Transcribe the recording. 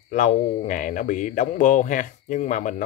Lâu ngày nó bị đóng bô ha. Nhưng mà mình.